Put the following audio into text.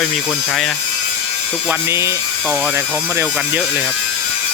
มีคนใช้นะ ทุกวันนี้ต่อแต่คอมเร็วกันเยอะเลยครับ